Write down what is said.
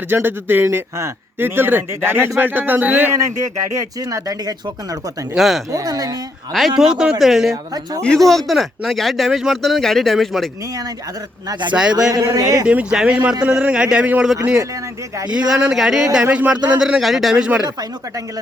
Urgent ಐತಿ ಹೇಳಿ. ಐತಿಲ್ರಿ? Seat belt ಅಂತಂದ್ರಿ. ಏನಂದಿ? ಗಾಡಿ ಹಚ್ಚಿ ನಾ ದಂಡಿಗೆ ಹಚ್ಚಿ ಹೋಗ್ಕೊಂಡ್ ನಡ್ಕೋತಂದೆ. ಹೋಗಂದ ನೀ. ಆಯ್ತು, ಹೋಗ್ತಾನಂತ ಹೇಳಿ. ಈಗೂ ಹೋಗ್ತಾನ. ನಾ ಗಾಡಿ ಡ್ಯಾಮೇಜ್ ಮಾಡ್ತಾನೆ, ನನ್ ಗಾಡಿ ಡ್ಯಾಮೇಜ್ ಮಾಡಿ. ನೀ ಏನಂದಿ? ಅದ್ರ ನಾ ಗಾಡಿ ಸಾಹೇಬ, ನನ್ನ ಗಾಡಿ ಡ್ಯಾಮೇಜ್ ಮಾಡ್ತಾನೆ ಅಂದ್ರೆ ನನ್ ಗಾಡಿ ಡ್ಯಾಮೇಜ್ ಮಾಡ್ಬೇಕು ನೀ. ಏನಂದಿ? ಗಾಡಿ ಈಗ ನನ್ನ ಗಾಡಿ ಡ್ಯಾಮೇಜ್ ಮಾಡ್ತಾನೆ ಅಂದ್ರೆ ನನ್ನ ಗಾಡಿ ಡ್ಯಾಮೇಜ್ ಮಾಡ್ರಿ. ಫೈನು ಕಟ್ಟಂಗಿಲ್ಲ.